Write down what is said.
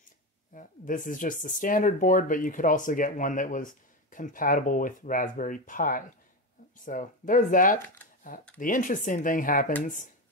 This is just a standard board, but you could also get one that was compatible with Raspberry Pi. So there's that. The interesting thing happens.